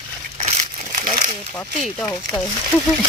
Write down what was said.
Lấy cái bỏ tỉ đâu tới.